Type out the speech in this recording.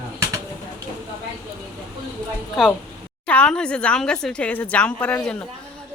খাও। শাওন হয়েছে, জাম গাছে উঠে গেছে জাম পাড়ার জন্য।